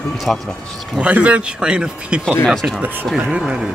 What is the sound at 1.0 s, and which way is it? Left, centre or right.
Speech, centre.